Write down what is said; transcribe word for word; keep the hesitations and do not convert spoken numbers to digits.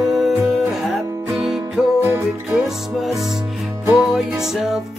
Happy COVID Christmas. Pour yourself.